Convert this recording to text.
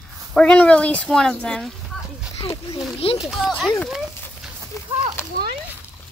We're gonna release one of them. Well, actually, we caught one.